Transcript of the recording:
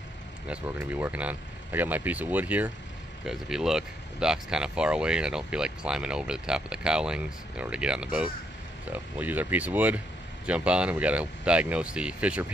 And that's what we're going to be working on. I got my piece of wood here, because if you look, the dock's kind of far away and I don't feel like climbing over the top of the cowlings in order to get on the boat. So we'll use our piece of wood, jump on, and we got to diagnose the fisher